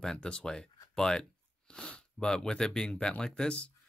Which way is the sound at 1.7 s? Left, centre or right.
Centre.